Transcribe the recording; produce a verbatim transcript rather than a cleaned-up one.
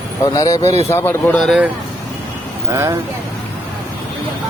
அவர் நிறைய பேருக்கு சாப்பாடு போடுவார். ஆ.